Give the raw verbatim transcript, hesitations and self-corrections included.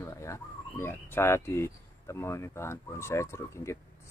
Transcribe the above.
Pak ya. Ini ya, saya ditemani bahan bonsai jeruk kinggit.